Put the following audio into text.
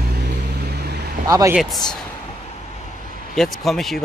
Aber jetzt komme ich über.